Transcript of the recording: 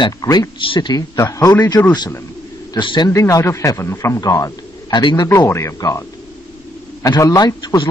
That great city, the holy Jerusalem, descending out of heaven from God, having the glory of God. And her light was